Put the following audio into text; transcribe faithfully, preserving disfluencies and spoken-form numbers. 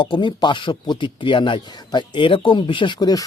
রকমই পার্শ্ব প্রতিক্রিয়া নাই। তাই এরকম বিশেষ করে।